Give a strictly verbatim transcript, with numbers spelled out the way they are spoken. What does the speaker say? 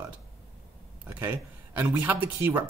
Okay, and we have the key